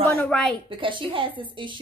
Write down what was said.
Gonna write. Because she has this issue.